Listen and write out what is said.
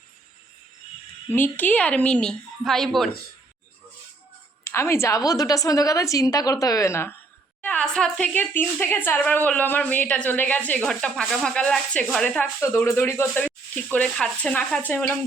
Mickey আর mini ভাই বোন। আমি যাবো 2টার সময়, তোকে কথা চিন্তা করতে হবে না। আসার থেকে 3 থেকে 4 বার বললো আমার মেয়েটা চলে গেছে, ঘরটা ফাঁকা ফাঁকা লাগছে, ঘরে থাকতো দৌড়োদৌড়ি করতে হবে, ঠিক করে খাচ্ছে না খাচ্ছে। আমি বললাম।